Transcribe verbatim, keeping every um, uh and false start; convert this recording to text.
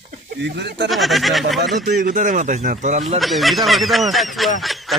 ইগুরে তারে মাতাইস না বাবা, তো তুই এগুতারে মাতাইস না, তোর আল্লাহ। কিতা কয়, কিতা কয়?